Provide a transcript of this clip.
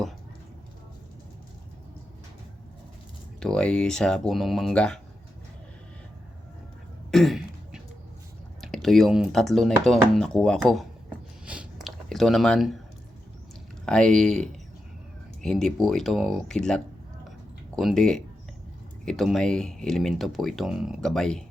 Ito ay sa punong mangga. Ito yung tatlo na ito ang nakuha ko. Ito naman ay hindi po ito kidlat, kundi ito may elemento po itong gabay.